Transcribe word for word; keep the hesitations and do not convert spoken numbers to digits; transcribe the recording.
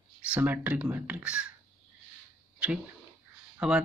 Symmetric matrix, ठीक। अब।